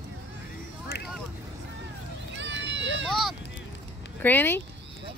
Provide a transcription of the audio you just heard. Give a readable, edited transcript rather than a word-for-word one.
Mom. Granny?